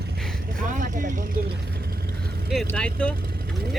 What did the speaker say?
তাই তো।